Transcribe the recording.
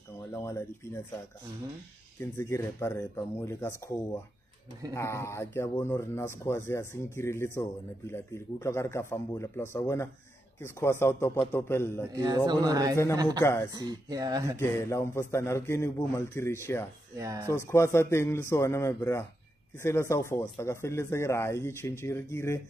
Ka ngwala ngwala dipina tsaka. Ke ntse ke repa repa mo le ka sekgowa. A ke a bone gore nna sekgowa se a se nkire le tsone pila pele. Ke utlwa ka re ka fambola, plus wa bona ke sekgowa sa o topa-topella ke wa bona re tsena mo kasi. Dikela o mpostana re kene bo multiracial. So sekgowa sa teng le sona, my bra, ke sele sa o fosta. Ka feleletsa ke re ai ke change re ke ire.